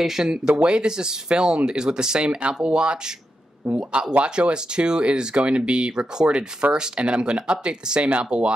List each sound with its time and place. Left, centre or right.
0.0 s speech: centre
0.6 s speech: right